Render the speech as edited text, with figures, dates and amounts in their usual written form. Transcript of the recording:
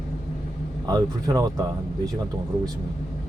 아유, 불편하겠다. 한 4시간 동안 그러고 있으면.